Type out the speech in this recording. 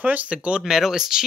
Of course, the gold medal is cheap.